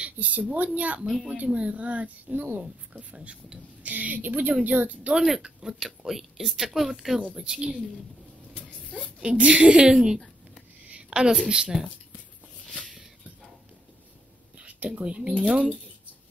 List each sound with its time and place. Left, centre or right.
0.2 s speech: right
1.0 s a woman's voice: centre
1.3 s speech: right
2.3 s a woman's voice: right
2.6 s speech: right
3.8 s a woman's voice: right
5.1 s speech: centre
9.2 s a woman's voice: right
11.1 s a woman's voice: centre
14.6 s a sound: right
15.0 s speech: right
15.3 s speech: centre